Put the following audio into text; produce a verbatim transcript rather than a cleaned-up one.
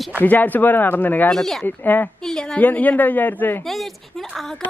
വിചാരിച്ച പോലെ നടന്നിന്. കാരണം ഏ ഇല്ല, ഈ എന്താ വിചാരിച്ചേ? ഞാൻ വിചാരിച്ചു ഇങ്ങനെ.